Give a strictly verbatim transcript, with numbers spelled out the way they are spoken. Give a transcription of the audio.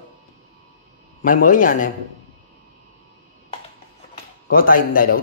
Máy mới nha anh em. Có tay đầy đủ.